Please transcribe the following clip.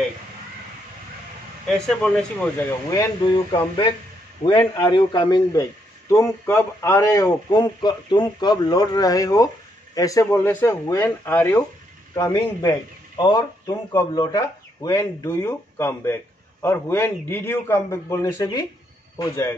ऐसे बोलने से हो जाएगा। When do you come back, when are you coming back, तुम कब आ रहे हो, तुम कब लौट रहे हो, ऐसे बोलने से when are you coming back. और तुम कब लौटा, when do you come back, और when did you come back बोलने से भी हो जाएगा।